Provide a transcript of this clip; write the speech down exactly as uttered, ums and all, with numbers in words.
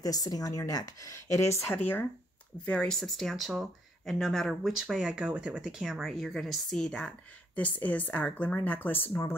This sitting on your neck. It is heavier, very substantial, and no matter which way I go with it with the camera, you're gonna see that. This is our glimmer necklace normally.